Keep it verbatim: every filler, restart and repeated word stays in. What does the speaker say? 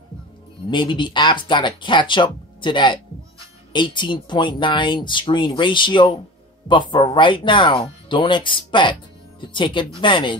Maybe the apps gotta catch up to that eighteen point nine screen ratio. But for right now, don't expect to take advantage.